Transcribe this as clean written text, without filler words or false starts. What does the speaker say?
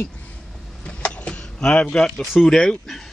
I've got the food out.